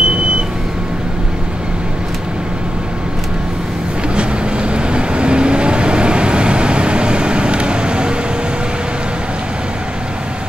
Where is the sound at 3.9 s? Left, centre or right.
Right.